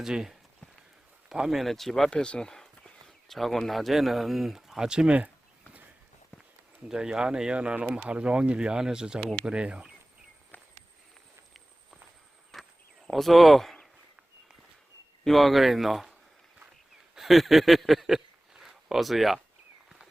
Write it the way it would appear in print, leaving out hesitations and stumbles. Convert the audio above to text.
밤에는 집 앞에서 자고 낮에는 아침에 이제 야안에 연어놓으면 하루 종일 야안에서 자고 그래요. 어서 이와 그랬노? 어서야.